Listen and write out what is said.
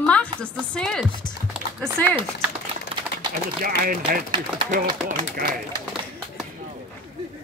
Macht es, das hilft. Es hilft. Also die Einheit zwischen Körper und Geist.